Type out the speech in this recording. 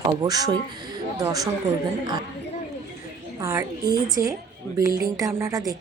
অবশ্যই দর্শন করবেন। আর এই যে বিল্ডিংটা আপনারা।